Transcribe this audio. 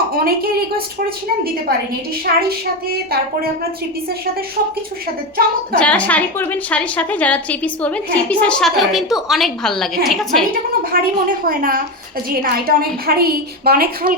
অনেকেই রিকোয়েস্ট করেছিলেন, দিতে পারিনি। এটি শাড়ির সাথে, তারপরে আপনার থ্রি পিসের সাথে, সবকিছুর সাথে চমৎকার মনে যারা শাড়ি হয়। পরবেন শাড়ির সাথে, যারা থ্রি পিস পরবেন থ্রি পিসের সাথেও কিন্তু অনেক ভালো লাগে, ঠিক আছে? মানে এটা কোনো ভারী মনে হয় না যে না এটা অনেক ভারী বা অনেক হালকা।